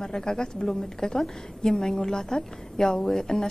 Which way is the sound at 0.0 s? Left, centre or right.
Centre.